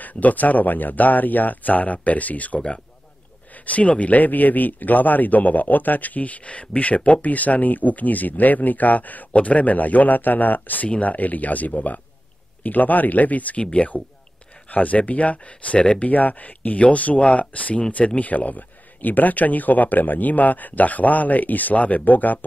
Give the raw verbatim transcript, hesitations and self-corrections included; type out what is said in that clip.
Do carovanja Darija, cara Persijskoga. Sinovi Levijevi, glavari domova otačkih, biše popisani u knjizi dnevnika od vremena Jonatana, sina Elijazibova. I glavari levitski bjehu Hazebija, Serebija i Jozua, sin Cedmihelov, i braća njihova prema njima da hvale i slave Boga.